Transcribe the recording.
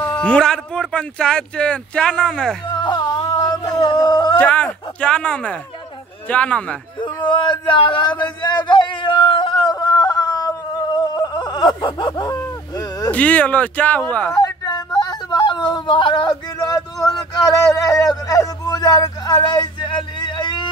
मुरादपुर पंचायत। क्या नाम है? क्या नाम है? क्या नाम है? की हेलो, क्या हुआ? बाबू 12 किलो दूध करे रहे, गुजर करे चलिए।